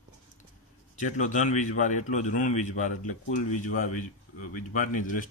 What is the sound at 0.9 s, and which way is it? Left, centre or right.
Speech, centre.